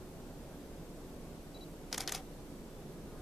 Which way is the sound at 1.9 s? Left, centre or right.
Centre.